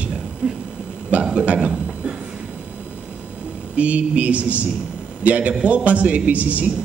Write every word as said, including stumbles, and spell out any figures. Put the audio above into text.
Sebab angkut tanah. E P C C. Dia ada four parcel E P C C.